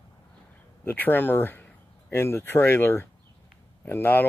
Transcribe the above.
the trimmer in the trailer and not